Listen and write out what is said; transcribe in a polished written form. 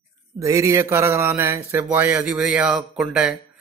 தைரியக்காரகனான செவ்வாயை அதிபதியாக கொண்ட.